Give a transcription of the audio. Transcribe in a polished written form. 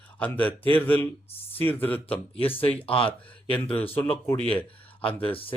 அந்த தேர்தல் சீர்திருத்தம் SIR என்று சொல்லக்கூடிய அந்த